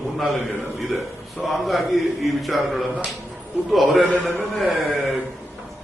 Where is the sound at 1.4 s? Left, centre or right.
Centre.